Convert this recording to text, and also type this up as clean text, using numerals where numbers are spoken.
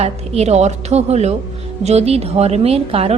এর অর্থ হল, যদি ধর্মের কারণে।